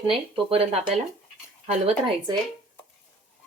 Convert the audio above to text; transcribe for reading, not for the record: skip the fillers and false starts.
नाही तोपर्यंत आपल्याला हलवत राहायचंय.